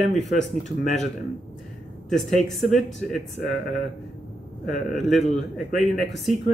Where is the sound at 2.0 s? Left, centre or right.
Centre.